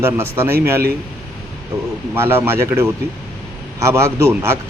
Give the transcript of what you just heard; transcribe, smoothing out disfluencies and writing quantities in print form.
नसतानाही मिळाली, मला माझ्याकडे होती. हा भाग 2. भाग.